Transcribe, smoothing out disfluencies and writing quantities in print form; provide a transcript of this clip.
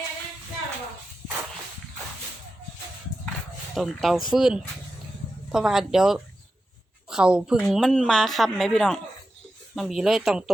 ต้มเตาฟืน เพราะว่าเดี๋ยว เขาพึ่งมันมาค่ำไหมพี่น้อง น้องบีเลยต้อง